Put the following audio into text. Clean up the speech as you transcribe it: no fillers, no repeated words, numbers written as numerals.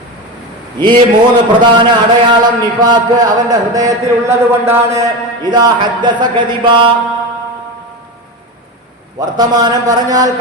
ഈ മൂന്ന് പ്രധാന അടയാളം നിഫാഖ് അവന്റെ ഹൃദയത്തിൽ ഉള്ളത് കൊണ്ടാണ്. ഇദാ ഹദ്ദസ കദിബ, വർത്തമാനം പറഞ്ഞാൽ.